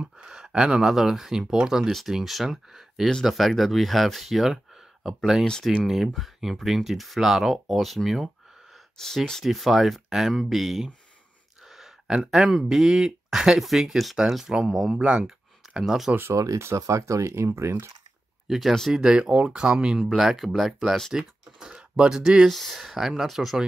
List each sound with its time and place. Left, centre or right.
0.0 s a sound: centre
0.4 s speech: centre
5.4 s speech: centre
5.9 s speech: centre
8.9 s speech: centre
9.4 s speech: centre
11.6 s a sound: centre
12.4 s speech: centre
15.1 s a sound: centre
16.4 s speech: right
18.5 s speech: centre
20.0 s speech: centre
21.1 s speech: centre
22.5 s speech: centre